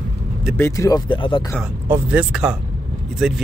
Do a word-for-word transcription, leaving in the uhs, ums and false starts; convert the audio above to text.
The battery of the other car, of this car, it's at.